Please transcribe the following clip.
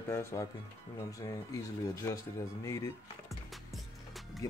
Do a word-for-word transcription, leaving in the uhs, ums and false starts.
There so I can, you know what I'm saying, easily adjust it as needed. Get